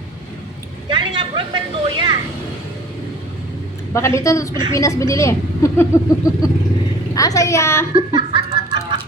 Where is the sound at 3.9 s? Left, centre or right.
Centre.